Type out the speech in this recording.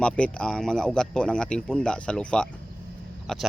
Kumapit ang mga ugat po ng ating punda sa lupa. At sa